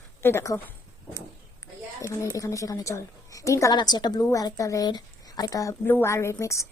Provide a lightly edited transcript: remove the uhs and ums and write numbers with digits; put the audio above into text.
এই দেখো, এখানে এখানে সেখানে চল। তিন কালার আছে, একটা ব্লু আর একটা রেড আর একটা ব্লু আর রেড মিক্স।